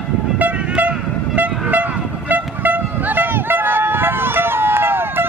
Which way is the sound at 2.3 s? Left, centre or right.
Right.